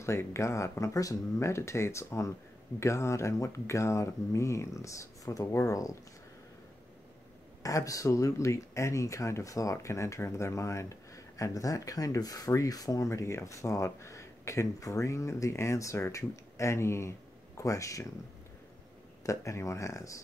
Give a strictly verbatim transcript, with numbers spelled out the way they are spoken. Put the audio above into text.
God, when a person meditates on God and what God means for the world, absolutely any kind of thought can enter into their mind, and that kind of free formity of thought can bring the answer to any question that anyone has.